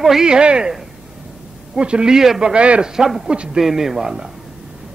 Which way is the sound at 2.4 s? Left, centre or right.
Right.